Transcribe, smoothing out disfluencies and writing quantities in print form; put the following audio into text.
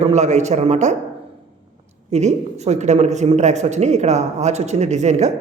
లాగా ఇచ్చారనమాట ఇది. సో ఇక్కడ మనకి సిమెంట్ ర్యాక్స్ వచ్చినాయి, ఇక్కడ ఆర్చ్ వచ్చింది డిజైన్గా.